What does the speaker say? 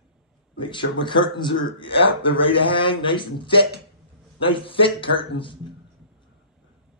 Make sure my curtains are, yeah, they're ready to hang, nice and thick. Nice thick curtains.